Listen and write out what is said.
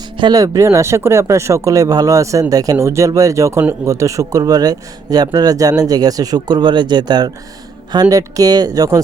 Hello everyone, আশা করি আপনারা সকলে ভালো আছেন। দেখেন উজ্জ্বল ভাইয়ের যখন গত শুক্রবারে, যে আপনারা জানেন যে গেছে শুক্রবারে যে তার 100K যখন